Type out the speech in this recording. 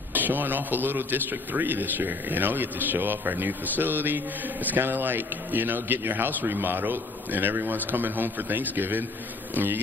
Showing off a little District 3 this year, you know, you get to show off our new facility. It's kind of like, you know, getting your house remodeled and everyone's coming home for Thanksgiving and you